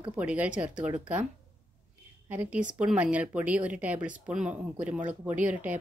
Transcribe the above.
പൊടികൾ ചേർത്ത് കൊടുക്കാം. 1/2 ടീസ്പൂൺ മഞ്ഞൾപ്പൊടി, 1 ടേബിൾ സ്പൂൺ കുരുമുളക് പൊടി, 1